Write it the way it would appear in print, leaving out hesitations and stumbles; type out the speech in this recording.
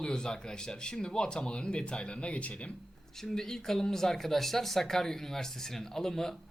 Oluyoruz arkadaşlar. Şimdi bu atamaların detaylarına geçelim. Şimdi ilk alımımız arkadaşlar, Sakarya Üniversitesi'nin alımı.